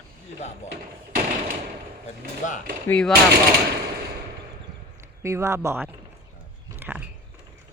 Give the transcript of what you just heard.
วีว่าบอร์ด เป็นวีว่า วีว่าบอร์ด วีว่าบอร์ด ค่ะ